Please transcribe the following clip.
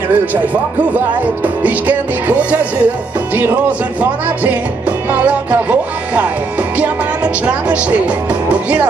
Ölscheich von Kuwait. Ich kenn die Côte d'Azur, die Rosen von Athen, Mallorca, wo am Kai Germanen Schlange stehen. Und jeder